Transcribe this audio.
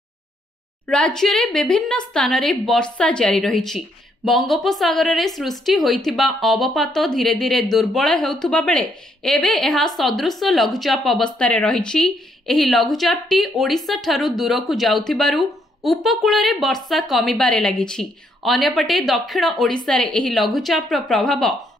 ରାଜ୍ୟରେ ବିଭିନ୍ନ ସ୍ଥାନରେ ବର୍ଷା ଜାରି ରହିଛି। ବଙ୍ଗୋପସାଗରରେ ସୃଷ୍ଟି ହୋଇଥିବା ଅବପାତ ଧୀରେ ଧୀରେ ଦୁର୍ବଳ ହେଉଥିବା ବେଳେ ଏବେ ଏହା ସଦୃଶ ଲଘୁଚାପ ଅବସ୍ଥାରେ ରହିଛି। ଏହି ଲଘୁଚାପଟି ଓଡ଼ିଶାଠାରୁ ଦୂରକୁ ଯାଉଥିବାରୁ ଉପକୂଳରେ ବର୍ଷା କମିବାରେ ଲାଗିଛି। ଅନ୍ୟପଟେ ଦକ୍ଷିଣ ଓଡ଼ିଶାରେ ଏହି ଲଘୁଚାପର ପ୍ରଭାବ।